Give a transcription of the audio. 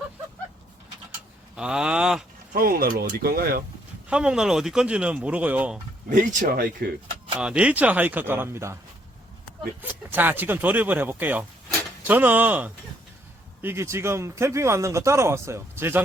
아, 화목난로 어디 건가요? 화목난로 어디 건지는 모르고요. 네이처 하이크. 아, 네이처 하이크 거랍니다. 네. 자, 지금 조립을 해볼게요. 저는 이게 지금 캠핑 왔는 거 따라왔어요. 제